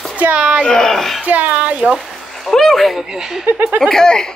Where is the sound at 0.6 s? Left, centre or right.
Centre.